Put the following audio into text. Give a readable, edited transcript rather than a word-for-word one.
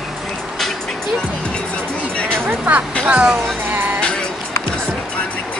Where's my phone at?